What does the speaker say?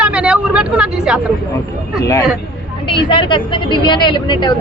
ఆమె ఊరు పెట్టుకున్నా తీసేస్తారు. అంటే ఈసారి ఖచ్చితంగా దివ్యానే ఎలిమినేట్ అవుతుంది.